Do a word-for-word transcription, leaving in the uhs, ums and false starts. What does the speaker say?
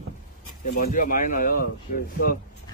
먼지가 많이 나요. 그래서.